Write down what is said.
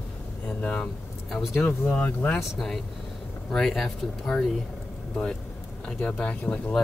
And I was gonna vlog last night, right after the party, but I got back at like 11.